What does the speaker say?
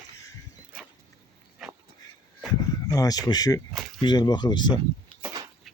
Ağaç başı güzel bakılırsa.